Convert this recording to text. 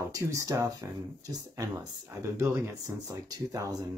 How-to stuff and just endless. I've been building it since like 2000.